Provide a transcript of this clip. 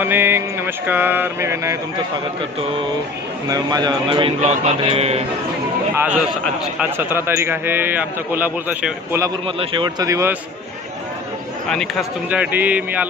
Morning, नमस्कार. मी विनय तुमचं स्वागत करतो माझ्या नवीन ब्लॉगमध्ये. आज 17 तारीख आहे. आमचा कोल्हापूरमधला शेवटचा दिवस आणि खास तुमच्यासाठी मी आलो.